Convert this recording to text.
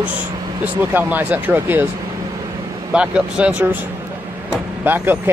Just look how nice that truck is. Backup sensors, backup camera.